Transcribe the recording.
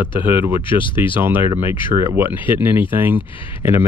The hood with just these on there to make sure it wasn't hitting anything and to